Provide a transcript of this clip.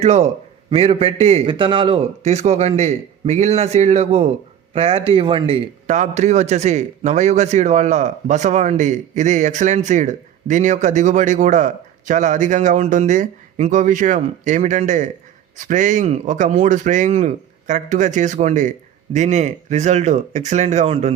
లో మీరు పెట్టి విత్తనాలు తీసుకోకండి, మిగిలిన సీడ్లకు ప్రయారిటీ ఇవ్వండి. టాప్ 3 వచ్చేసి నవయుగ సీడ్ వాళ్ళ బసవ అండి. ఇది ఎక్సలెంట్ సీడ్. దీని యొక్క దిగుబడి కూడా చాలా అధికంగా ఉంటుంది. ఇంకో విషయం ఏమిటంటే స్ప్రేయింగ్ ఒక 3 స్ప్రేయింగ్లు కరెక్ట్గా చేసుకోండి. దీని రిజల్ట్ ఎక్సలెంట్గా ఉంటుంది.